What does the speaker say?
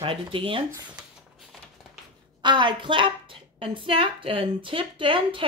Try to dance. I clapped and snapped and tipped and